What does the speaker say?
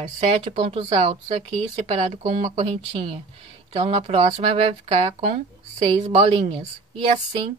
7 pontos altos aqui, separado com uma correntinha. Então, na próxima vai ficar com 6 bolinhas. E assim.